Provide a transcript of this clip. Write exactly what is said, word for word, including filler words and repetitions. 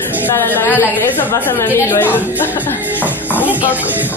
Para la gripe, eso pásame a mí luego. Un poco.